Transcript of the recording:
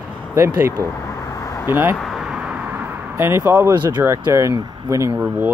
Them people, you know? And if I was a director and winning rewards,